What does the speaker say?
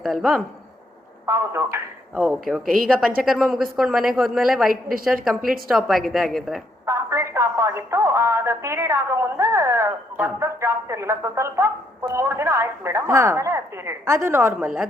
ಅಲ್ವಾ? ಹೌದು. ಓಕೆ. ಈಗ ಪಂಚಕರ್ಮ ಮುಗಿಸ್ಕೊಂಡು ಮನೆಗೆ ಹೋದ್ಮೇಲೆ white discharge complete stop ಆಗಿದೆ ಹಾಗಿದ್ರೆ. ಕಂಪ್ಲೀಟ್ ಸ್ಟಾಪ್ ಆಗಿತ್ತು. ಅದು ಪೀರಿಯಡ್ ಆಗೋ ಮುಂದೆ ಬರ್ದದ್ ಜಾಸ್ತಿ ಇರ್ಲಿಲ್ಲ, ಸ್ವಲ್ಪ ಸ್ವಲ್ಪ ಒಂದ್ 3 ದಿನ ಆಯ್ತು ಮೇಡಮ್. ಆಮೇಲೆ ಪೀರಿಯಡ್. ಅದು ನಾರ್ಮಲ್. ಅದು.